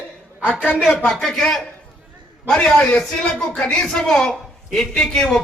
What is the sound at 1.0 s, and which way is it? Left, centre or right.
A man's voice, centre.